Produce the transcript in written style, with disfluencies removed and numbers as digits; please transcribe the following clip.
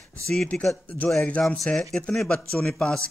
CET का जो exams है इतने बच्चों ने पास।